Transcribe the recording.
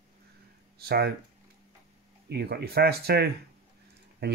So you've got your first two, then